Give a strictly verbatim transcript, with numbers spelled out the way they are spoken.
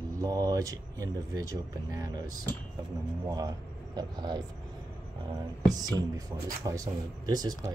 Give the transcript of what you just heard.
Large individual bananas of Namwah that I've uh, seen before. This is probably some of the, this is probably.